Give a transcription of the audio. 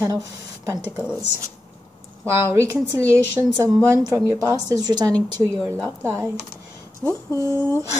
Ten of Pentacles. Wow, reconciliation. Someone from your past is returning to your love life. Woohoo!